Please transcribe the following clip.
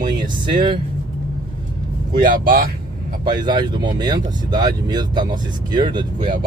Amanhecer, Cuiabá, a paisagem do momento, a cidade mesmo está à nossa esquerda de Cuiabá.